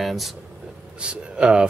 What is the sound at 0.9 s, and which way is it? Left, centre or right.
Speech, centre.